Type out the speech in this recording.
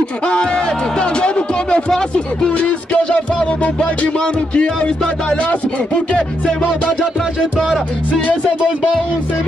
Aê, tá vendo como eu faço? Por isso que eu já falo no bike, mano, que é o estardalhaço. Porque sem maldade a trajetória, se esse é 2 1, sem